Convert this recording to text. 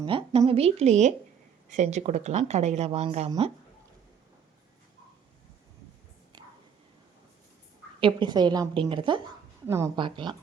நம்ம வீட்டிலையே செஞ்சு கொடுக்கலாம், கடையில் வாங்காமல். எப்படி செய்யலாம் அப்படிங்கிறத நம்ம பார்க்கலாம்.